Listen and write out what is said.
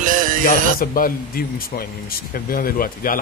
دي على حسب بقى، دي مش يعني مش كاتبينها دلوقتي، دي على.